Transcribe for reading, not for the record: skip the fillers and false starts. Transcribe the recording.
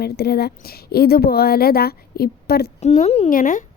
എടുത്തിട്ട് ഇതുപോലെ ദാ ഇപ്പുറത്തുനിന്നും ഇങ്ങനെ.